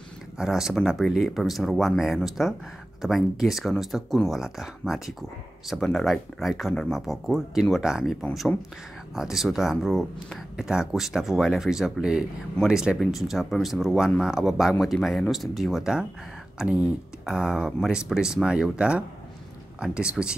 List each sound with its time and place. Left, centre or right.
0.4 s speech: centre
9.1 s speech: centre
10.5 s speech: centre
12.9 s speech: centre
16.6 s speech: right
17.4 s speech: centre